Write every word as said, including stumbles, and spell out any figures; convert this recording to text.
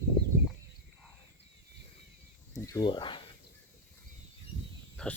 જુવાર.